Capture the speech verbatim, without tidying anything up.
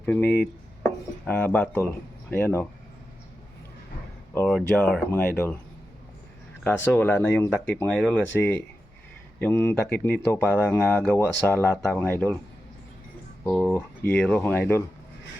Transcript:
Mate uh, bottle. Ayan oh. Or jar, mga idol. Kaso wala na yung takip, mga idol, kasi yung takip nito parang uh, gawa sa lata, mga idol. O yero, mga idol.